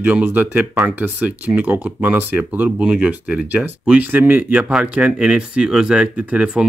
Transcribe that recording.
Videomuzda TEB Bankası kimlik okutma nasıl yapılır bunu göstereceğiz. Bu işlemi yaparken NFC özellikle telefon.